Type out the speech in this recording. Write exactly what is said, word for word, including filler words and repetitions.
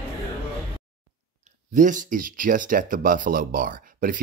This is just at the Buffalo Bar, but if you